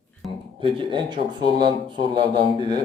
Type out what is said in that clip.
Peki en çok sorulan sorulardan biri.